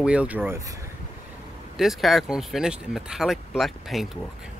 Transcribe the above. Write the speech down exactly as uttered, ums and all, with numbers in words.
Wheel drive. This car comes finished in metallic black paintwork.